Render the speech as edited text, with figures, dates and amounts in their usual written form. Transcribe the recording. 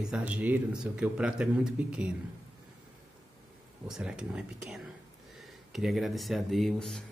Exagero, não sei o que, o prato é muito pequeno. Ou será que não é pequeno? Queria agradecer a Deus.